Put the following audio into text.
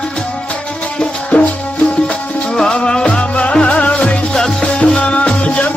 واہ واہ واہ واہ بھئی ستنام۔